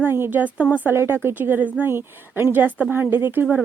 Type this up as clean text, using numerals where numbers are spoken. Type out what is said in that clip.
नाही, जास्त मसाले टाकायची गरज नाही आणि जास्त भांडे देखील.